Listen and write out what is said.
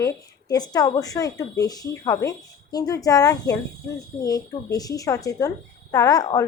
টেস্টটা অবশ্যই একটু বেশি হবে, কিন্তু যারা হেলথ নিয়ে একটু বেশি সচেতন তারা।